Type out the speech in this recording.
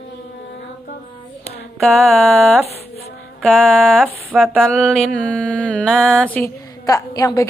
Kaffatan linnasi. Kak, yang bagian.